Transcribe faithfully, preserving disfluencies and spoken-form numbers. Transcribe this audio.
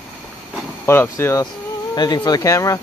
What up, C L S? Anything for the camera?